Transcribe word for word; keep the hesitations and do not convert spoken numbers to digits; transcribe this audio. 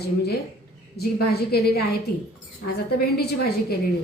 म्हणजे जी भाजी केलेली आहे ती. आज आता भेंडीची भाजी केलेली आहे.